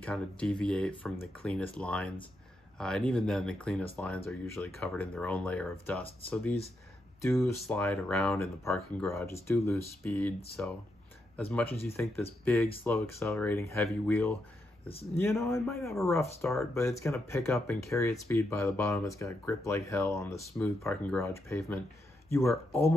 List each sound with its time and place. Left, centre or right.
0.0 s speech: centre
7.2 s speech: centre
16.7 s speech: centre